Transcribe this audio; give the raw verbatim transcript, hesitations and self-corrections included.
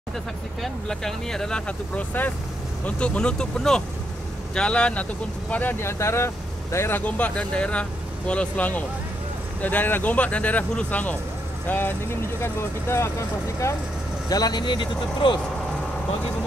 Kita saksikan belakang ini adalah satu proses untuk menutup penuh jalan ataupun sempadan di antara daerah Gombak dan daerah Kuala Selangor, daerah Gombak dan daerah Hulu Selangor. Dan ini menunjukkan bahawa kita akan pastikan jalan ini ditutup terus bagi.